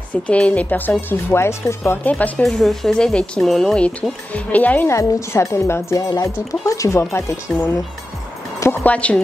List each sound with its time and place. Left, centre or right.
0.1 s a woman's voice: centre
1.3 s a woman's voice: left
2.0 s a woman's voice: left
2.4 s speech: centre
4.3 s a woman's voice: left
4.8 s a woman's voice: left
5.9 s speech: left
8.8 s a woman's voice: centre